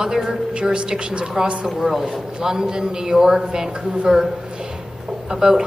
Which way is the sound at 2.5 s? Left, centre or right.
Right.